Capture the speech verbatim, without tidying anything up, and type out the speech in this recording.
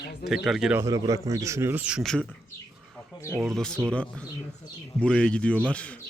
Tekrar geri ahıra bırakmayı düşünüyoruz. Çünkü orada sonra buraya gidiyorlar.